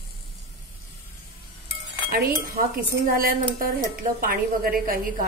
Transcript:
आणि हा किसून झाल्यानंतर ह्यातलं पाणी वगैरे काही